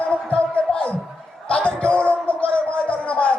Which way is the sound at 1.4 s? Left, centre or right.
Left.